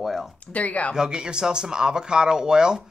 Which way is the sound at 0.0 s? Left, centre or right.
Centre.